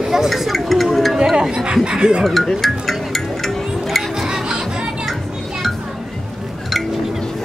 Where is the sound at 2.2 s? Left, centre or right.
Centre.